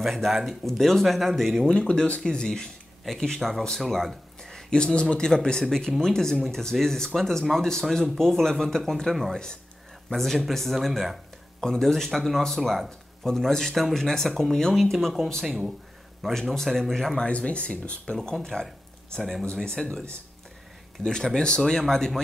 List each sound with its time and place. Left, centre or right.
0.0 s speech: centre
1.7 s speech: centre
4.4 s a sound: centre
5.1 s speech: centre
11.6 s speech: centre
15.4 s speech: centre
16.2 s speech: centre
17.2 s speech: left
18.1 s speech: centre